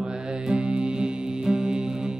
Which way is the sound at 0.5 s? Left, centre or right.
Right.